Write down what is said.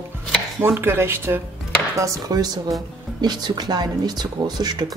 Mundgerechte, etwas größere, nicht zu kleine, nicht zu große Stücke.